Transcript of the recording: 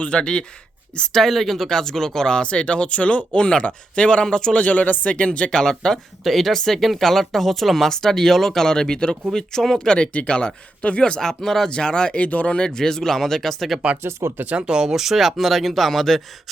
গুজরাটি স্টাইলের কিন্তু কাজগুলো করা আছে। এটা হচ্ছিল ওড়নাটা। তো এবার আমরা চলে যাবো এটা সেকেন্ড যে কালারটা। তো এটার সেকেন্ড কালারটা হচ্ছিল মাস্টার্ড ইয়েলো কালারের ভিতরে, খুবই চমৎকার একটি কালার। তো ভিউয়ার্স, আপনারা যারা এই ধরনের ড্রেসগুলো আমাদের কাছ থেকে পারচেস করতে চান, তো অবশ্যই আপনারা কিন্তু আমাদের